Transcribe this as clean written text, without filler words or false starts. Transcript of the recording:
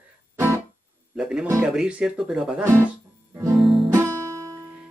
La tenemos que abrir, ¿cierto? Pero apagamos.